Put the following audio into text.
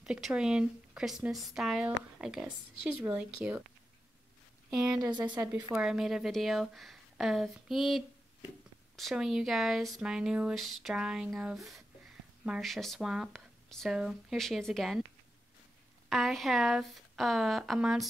Victorian Christmas style, I guess. She's really cute. And as I said before, I made a video of me showing you guys my newest drawing of Marsha Swamp. So here she is again. I have a monster.